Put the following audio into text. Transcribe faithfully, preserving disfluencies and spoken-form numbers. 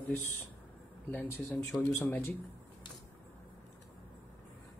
This lenses and show you some magic.